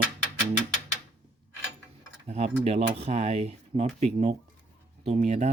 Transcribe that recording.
ตรงนี้ นะครับ เดี๋ยวเราคลายน็อตปีกนก ตัวเมียด้าน